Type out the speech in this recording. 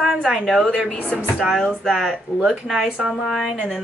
I know there be some styles that look nice online and then